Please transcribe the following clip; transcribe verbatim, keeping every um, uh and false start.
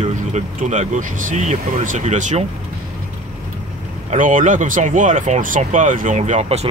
Je voudrais tourner à gauche ici, il y a pas mal de circulation. Alors là, comme ça, on voit, à la fin, on le sent pas, on le verra pas sur